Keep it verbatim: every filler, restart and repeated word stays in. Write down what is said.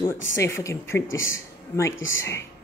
Let's see if we can print this, make this.